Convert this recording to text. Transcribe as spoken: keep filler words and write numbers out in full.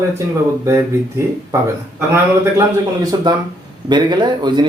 চিনি বাবদ ব্যয় বৃদ্ধি পাবে না। তার মানে আমরা দেখলাম যে কোনো কিছুর দাম বেড়ে গেলে ওই জিনিস।